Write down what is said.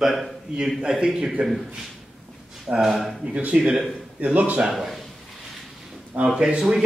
But I think you can see that it looks that way. Okay, so we